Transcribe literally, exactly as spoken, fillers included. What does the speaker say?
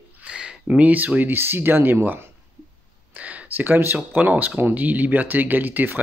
Mais sur les six derniers mois. C'est quand même surprenant parce qu'on dit liberté, égalité, fraternité.